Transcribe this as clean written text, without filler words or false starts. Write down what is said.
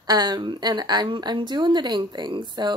And I'm doing the dang thing. So